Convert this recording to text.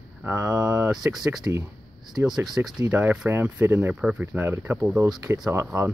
660, steel 660 diaphragm fit in there perfect, and I have a couple of those kits on